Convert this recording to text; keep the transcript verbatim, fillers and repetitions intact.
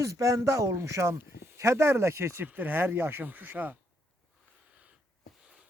Bəndə olmuşam, kədərlə keçibdir hər yaşım Şuşa.